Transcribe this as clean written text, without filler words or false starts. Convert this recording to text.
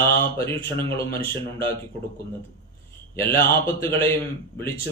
പരീക്ഷണങ്ങളും മനുഷ്യനുണ്ടാക്കി കൊടുക്കുന്നത്, എല്ലാ ആപത്തുകളെയും വിളിച്ചു.